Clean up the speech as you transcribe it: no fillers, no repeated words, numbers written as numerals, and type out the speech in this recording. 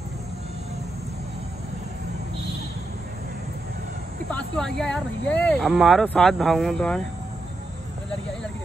पास क्यों आ गया यार भैया? अब मारो साथ भागूंगा तुम्हारे। लड़की।